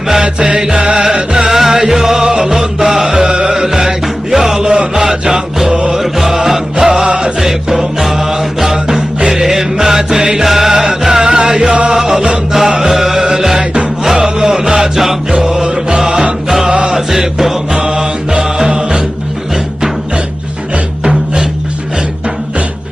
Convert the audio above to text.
Himmet eyle de yolunda ölek, yoluna can kurban gazi kumandan. Bir himmet eyle de yolunda ölek, yoluna can kurban gazi kumandan.